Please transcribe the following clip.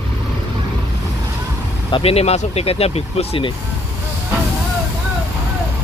Tapi ini masuk tiketnya Big Bus ini.